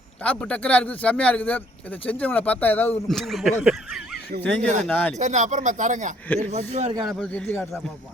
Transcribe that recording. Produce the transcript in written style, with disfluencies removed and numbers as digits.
Top டக்கராக இருக்குது, செம்மையாக இருக்குது. இதை செஞ்சவங்களை பார்த்தா ஏதாவது ஒன்று கொடுக்கணும் போல இருக்கு. செஞ்சது நாலு. சரி, நான் அப்புறமா தரேங்க. சரி, 10 ரூபா இருக்கான செஞ்சு காட்டுறா பார்ப்போம்.